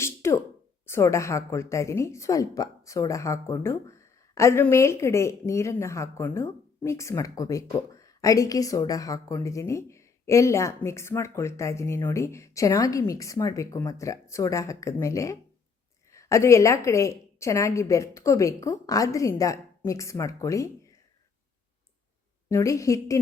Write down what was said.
ಇಷ್ಟು ಸೋಡಾ ಹಾಕ್ಕೊಳ್ತಾ ಇದ್ದೀನಿ. ಸ್ವಲ್ಪ ಸೋಡಾ ಹಾಕ್ಕೊಂಡು ಅದ್ರ ಮೇಲ್ಗಡೆ ನೀರನ್ನು ಹಾಕ್ಕೊಂಡು ಮಿಕ್ಸ್ ಮಾಡ್ಕೋಬೇಕು. ಅಡಿಗೆ ಸೋಡಾ ಹಾಕ್ಕೊಂಡಿದ್ದೀನಿ. ಎಲ್ಲ ಮಿಕ್ಸ್ ಮಾಡ್ಕೊಳ್ತಾ ಇದ್ದೀನಿ ನೋಡಿ. ಚೆನ್ನಾಗಿ ಮಿಕ್ಸ್ ಮಾಡಬೇಕು ಮಾತ್ರ. ಸೋಡಾ ಹಾಕಿದ್ಮೇಲೆ ಅದು ಎಲ್ಲ ಕಡೆ ಚೆನ್ನಾಗಿ ಬೆರ್ತ್ಕೋಬೇಕು. ಆದ್ದರಿಂದ ಮಿಕ್ಸ್ ಮಾಡ್ಕೊಳ್ಳಿ ನೋಡಿ. ಹಿಟ್ಟಿನ.